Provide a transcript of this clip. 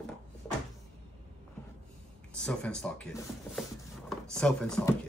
Self-install kit. Self-install kit.